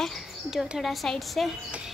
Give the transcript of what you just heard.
जो थोड़ा साइड से।